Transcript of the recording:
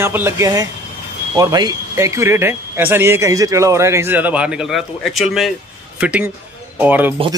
यहाँ पर लग गया है और भाई एक्यूरेट है, ऐसा नहीं है कहीं से टेढ़ा हो रहा है कहीं से ज़्यादा बाहर निकल रहा है। तो एक्चुअल में फिटिंग और बहुत ही।